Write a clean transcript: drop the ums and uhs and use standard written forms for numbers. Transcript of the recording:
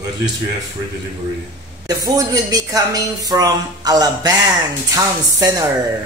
At least we have free delivery. The food will be coming from Alabang Town Center.